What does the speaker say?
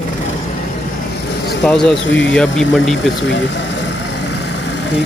ताज़ा सुई या भी मंडी पे सुई है। ठीक।